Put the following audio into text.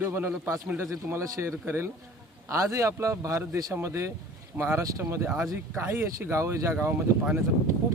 Video बनवलं, 5 मिनिटाचे तुम्हाला शेअर करेल. आजही आपला भारत देशामध्ये, महाराष्ट्रामध्ये आजही काही अशी गावं आहे ज्या गावामध्ये पाण्याचा खूप.